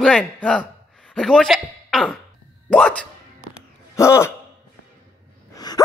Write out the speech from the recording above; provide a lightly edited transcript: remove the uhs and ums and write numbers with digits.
Glenn, I go watch it. What? Huh?